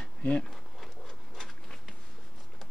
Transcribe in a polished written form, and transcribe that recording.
Yeah.